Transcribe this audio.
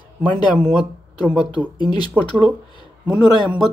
Mandya 39 English ಪೋಸ್ಟ್ಗಳು, 380.